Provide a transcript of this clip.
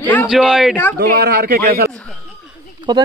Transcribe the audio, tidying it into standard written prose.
Enjoyed. दो बार हार के कैसा? पता।